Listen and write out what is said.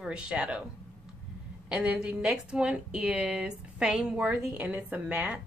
Shadow. And then the next one is Fame Worthy, and it's a matte.